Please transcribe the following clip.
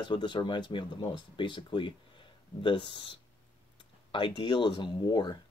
That's what this reminds me of the most. Basically, this idealism war.